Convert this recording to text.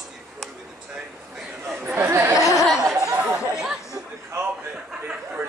Through with the tent, I think another. The carpet is pretty.